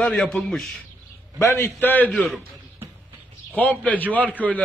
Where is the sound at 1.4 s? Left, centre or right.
Left.